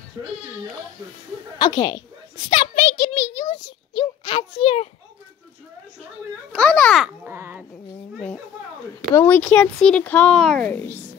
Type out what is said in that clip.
Taking out the trash. Okay. Stop making me use you as your... Anna! But we can't see the cars.